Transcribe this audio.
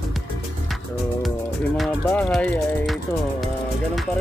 So, yung mga bahay ay ito, ganun pa rin.